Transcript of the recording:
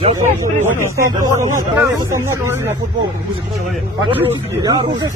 Там надписи на футболках были. Покажите, где.